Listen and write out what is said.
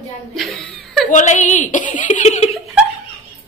कोलई।